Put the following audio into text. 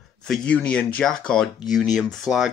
The Union Jack or Union flag.